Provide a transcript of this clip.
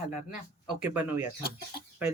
खाणार ना? ओके, बनवूया, थांब. पहिले.